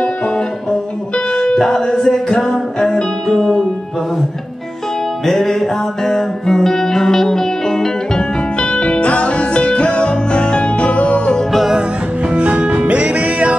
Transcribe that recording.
Dollars they come and go, but maybe I'll never know. Dollars they come and go, but maybe I'll